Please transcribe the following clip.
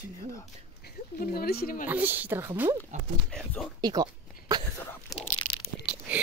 Sitra khamu. Iko.